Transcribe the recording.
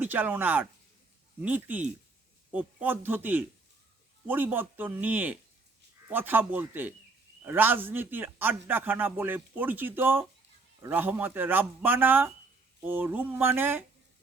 পরিচালনার নীতি ও পদ্ধতির পরিবর্তন নিয়ে কথা বলতে রাজনীতির আড্ডাখানা বলে পরিচিত রহমতে রাব্বানা ও রুম্মানে।